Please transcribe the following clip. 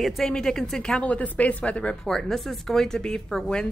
It's Amy Dickinson Campbell with the Space Weather Report, and this is going to be for